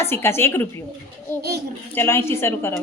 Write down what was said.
સિક્કા છે? 1 રૂપિયો. ચલો, અહીંથી શરૂ કરો.